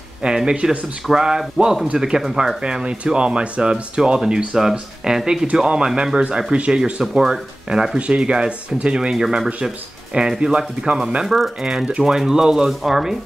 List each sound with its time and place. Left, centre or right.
0.2 s speech: centre
11.2 s speech: centre